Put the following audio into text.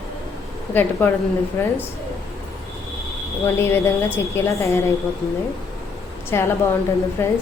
గట్టిపడుతుంది friends. ఇదిగోండి, ఈ విధంగా చిక్కీలా తయారైపోతుంది. చాలా బాగుంటుంది ఫ్రెండ్స్.